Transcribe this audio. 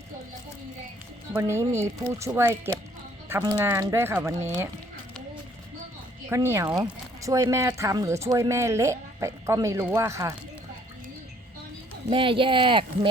วันนี้มีผู้ช่วยเก็บทำงานด้วยค่ะวันนี้ ข้าวเหนียวช่วยแม่ทำหรือช่วยแม่เละไปก็ไม่รู้อะค่ะ แม่แยกเม็ด